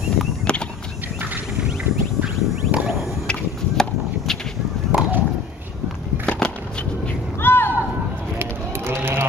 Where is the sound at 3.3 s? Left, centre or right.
Centre.